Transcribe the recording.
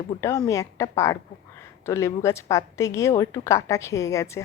লেবুটাও আমি একটা পারবো। তো লেবু গাছ পাততে গিয়ে ও একটু কাটা খেয়ে গেছে।